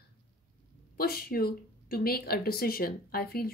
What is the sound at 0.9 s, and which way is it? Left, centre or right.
A woman's voice, left.